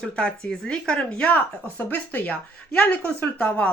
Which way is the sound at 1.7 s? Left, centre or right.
Left.